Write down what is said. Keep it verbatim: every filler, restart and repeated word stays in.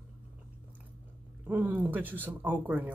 Mm, get you some okra in your.